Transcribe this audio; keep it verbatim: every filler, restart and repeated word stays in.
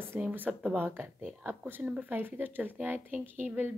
फसलें वो सब तबाह कर दे। अब question number five की तरफ चलते हैं। I think he will।